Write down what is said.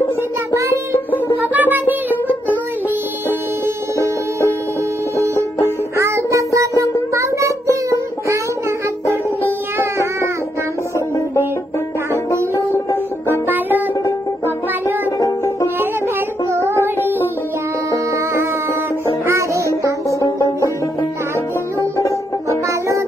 সীতা বাড়ির খোপা বাঁধিলুম তুলি। আলতা চমক পাউডার দিলুম আয়না হাতত নিয়া, কাম সিন্দুরের ফোঁটা দিলুম কপালত কপালত ভেল ভেল করিয়া। আরে কাম সিন্দুরের ফোঁটা দিলুম কপালত।